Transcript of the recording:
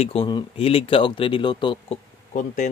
Kung hilig ka og 3D Lotto content.